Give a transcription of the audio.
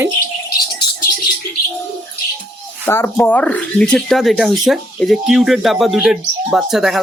তারপর নিচেরটা যেটা হচ্ছে এই যে কিউটের ডাব্বা দুটো বাচ্চা দেখা।